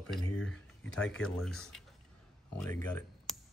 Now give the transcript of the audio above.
Up in here, you take it loose. I went ahead and got it.